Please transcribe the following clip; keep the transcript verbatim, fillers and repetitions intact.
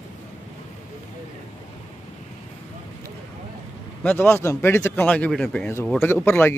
मैं तो वास्तव में पेड़ी चक्कर लागे बैठे पे वोट के ऊपर लागी।